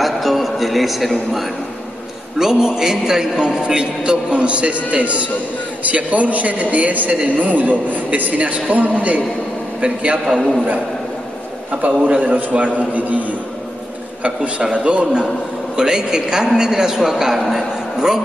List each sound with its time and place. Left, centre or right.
0.0 s a sound: centre
2.3 s a man's voice: centre; by 9.2 s right
9.8 s a man's voice: right
10.2 s a man's voice: centre
12.0 s a man's voice: right
14.6 s a man's voice: right
15.7 s a man's voice: centre